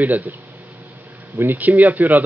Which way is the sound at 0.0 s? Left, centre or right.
Right.